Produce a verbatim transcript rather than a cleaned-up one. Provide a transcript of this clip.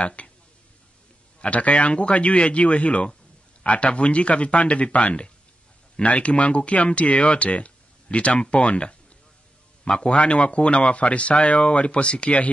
Yake. Atakayeanguka juu ya jiwe hilo atavunjika vipande vipande, na likimwangukia mtu yeyote litamponda. Makuhani wakuu na Wafarisayo waliposikia.